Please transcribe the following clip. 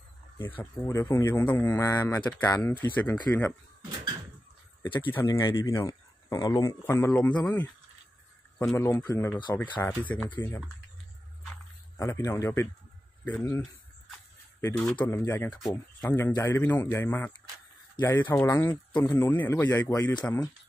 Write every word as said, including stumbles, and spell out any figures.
นี่ครับโอ้เดี๋ยวพรุ่งนี้ผมต้องมามาจัดการผีเสื้อกลางคืนครับ เดี๋ยวจะกี่ทำยังไงดีพี่น้องต้องเอาลมควันมาลมซะมั้งนี่ ควันมาลมพึ่งแล้วก็เขาไปขาผีเสื้อกลางคืนครับ เอาละพี่น้องเดี๋ยวไป เดิน ไปดูต้นลำไยกันครับผมรังอย่างใหญ่เลยพี่น้องใหญ่มาก ใหญ่เท่ารังต้นขนุนเนี่ยหรือว่าใหญ่กว่าอีกด้วยซ้ำมั้ง